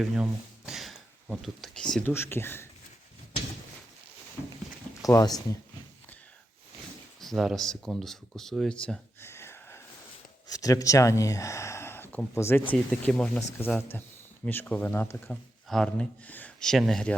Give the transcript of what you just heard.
В ньому. Ось тут такі сідушки. Класні. Зараз секунду сфокусується. В тряпчаній композиції такі, можна сказати. Мішковина така, гарний. Ще не грязний.